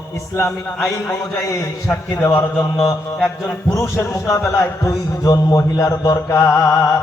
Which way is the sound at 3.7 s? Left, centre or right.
Left.